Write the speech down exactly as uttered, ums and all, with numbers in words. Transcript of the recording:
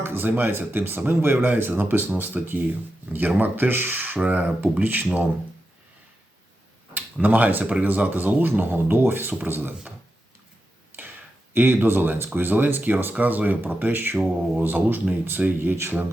Займається тим самим, виявляється, написано в статті. Єрмак теж е, публічно намагається прив'язати Залужного до Офісу президента і до Зеленського. І Зеленський розказує про те, що Залужний — це є член.